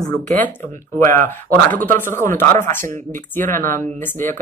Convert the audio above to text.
فلوجات وابعت لكم طلب صداقه ونتعرف، عشان بكتير أنا من الناس اللي هي.